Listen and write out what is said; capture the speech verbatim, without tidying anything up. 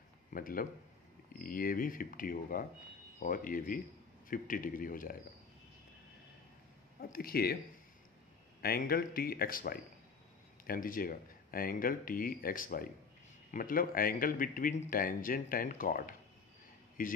मतलब ये भी फिफ्टी होगा और ये भी फिफ्टी डिग्री हो जाएगा। अब देखिए angle T x Y, ध्यान दीजिएगा, angle T x Y मतलब angle between tangent and chord is.